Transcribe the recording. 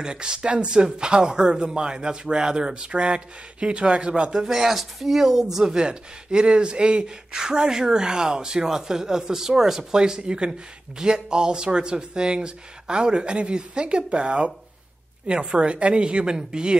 An extensive power of the mind. That's rather abstract. He talks about the vast fields of it. It is a treasure house, you know, a thesaurus, a place that you can get all sorts of things out of. And if you think about, you know, for any human being,